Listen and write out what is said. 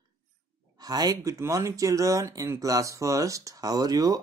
Hi, good morning children in class first. How are you?